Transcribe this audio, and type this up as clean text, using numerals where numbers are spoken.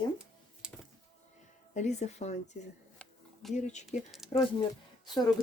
Еліза Фанті. Бірочки. Розмір 40.